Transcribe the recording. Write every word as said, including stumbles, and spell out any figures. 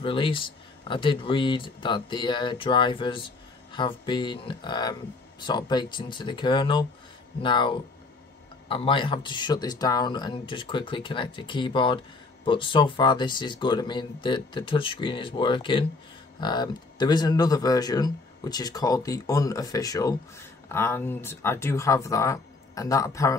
Release. I did read that the uh, drivers have been um, sort of baked into the kernel. Now I might have to shut this down and just quickly connect a keyboard, but so far this is good. I mean, the, the touchscreen is working. Um, there is another version which is called the unofficial, and I do have that, and that apparently